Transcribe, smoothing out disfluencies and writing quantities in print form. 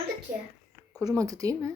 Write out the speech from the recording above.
Ki. Kurumadı değil mi?